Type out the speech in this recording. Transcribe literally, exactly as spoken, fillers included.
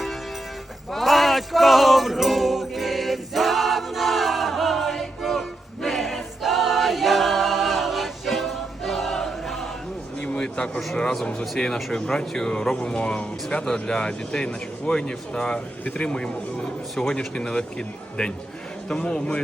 Батько в руки взяв нагайку, не стояла, щоб до І ми також разом з усією нашою братією робимо свято для дітей наших воїнів та підтримуємо у сьогоднішній нелегкий день. Тому ми.